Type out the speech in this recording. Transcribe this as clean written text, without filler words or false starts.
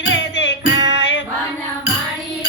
રે દેખાય. વનમાળી.